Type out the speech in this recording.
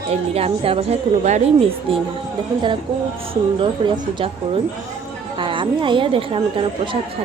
এর লিগে আমি তার বাসায় কোনোবারই মিস দিই না। দেখুন তারা খুব সুন্দর করিয়া পূজা করুন। আর আমি আইয়া দেখলাম এখানে প্রসাদ।